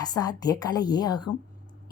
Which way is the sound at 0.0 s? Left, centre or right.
Centre.